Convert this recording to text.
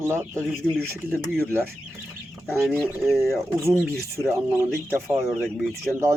Da düzgün bir şekilde büyürler. Yani uzun bir süre anlamında ilk defa ördek büyüteceğim. Daha